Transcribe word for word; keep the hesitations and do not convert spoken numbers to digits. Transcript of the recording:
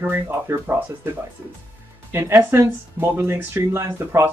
Of your process devices. In essence, Mobilink streamlines the process.